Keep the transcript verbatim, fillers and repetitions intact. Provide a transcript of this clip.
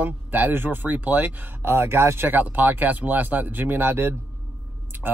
That is your free play. Uh, guys, check out the podcast from last night that Jimmy and I did.